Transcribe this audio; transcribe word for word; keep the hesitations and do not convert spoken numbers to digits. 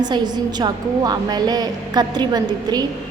ಸೈಜಿನ ಚಾಕು, ಆಮೇಲೆ ಕತ್ರಿ ಬಂದಿತ್ತು ರೀ.